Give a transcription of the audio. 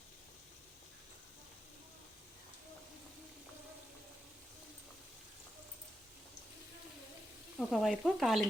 ఒకవైపు కాలిన.